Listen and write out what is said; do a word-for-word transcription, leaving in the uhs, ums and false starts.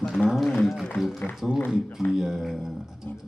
Coup de main et qui était au plateau. Et puis, euh, attends, attends.